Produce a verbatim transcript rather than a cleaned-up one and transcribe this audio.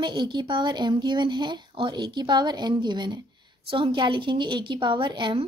हमें ए की power m given है और ए की power n given है। सो हम क्या लिखेंगे, ए की पावर m।